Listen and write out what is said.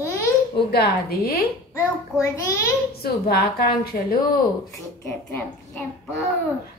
ఉగాది శుభాకాంక్షలు.